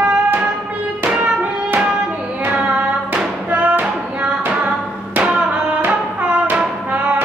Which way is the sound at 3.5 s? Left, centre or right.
Right.